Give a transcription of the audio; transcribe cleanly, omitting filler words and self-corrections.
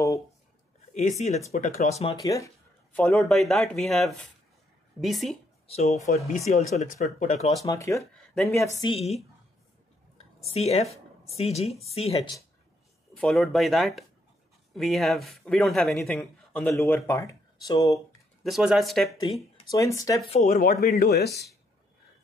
AC, let's put a cross mark here. Followed by that, we have BC. So for BC also, let's put a cross mark here. Then we have CE, CF, CG, CH. Followed by that, we don't have anything on the lower part. So this was our step 3. So in step 4, what we'll do is